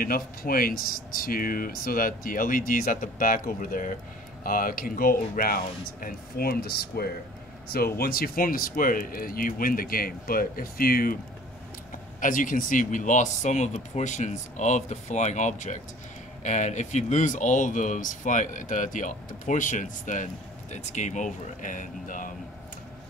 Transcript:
Enough points so that the LEDs at the back over there can go around and form the square. So once you form the square, you win the game. But if you, as you can see, we lost some of the portions of the flying object. And if you lose all of those the portions, then it's game over. And